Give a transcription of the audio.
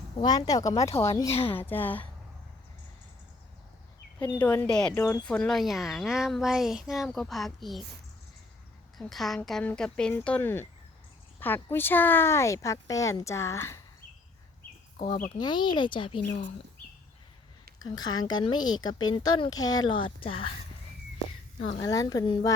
วานแต้วก็มาถอนหญ้าจ้า เพิ่นโดนแดดโดนฝนแล้วหญ้างามไว งามกว่าผักอีก ข้างๆ กันก็เป็นต้นผักกุ้ยช่าย ผักแป้นจ้า กอบักใหญ่เลยจ้าพี่น้อง ข้างๆ กันมาอีกก็เป็นต้นแครอทจ้า น้องอลันเพิ่นว่า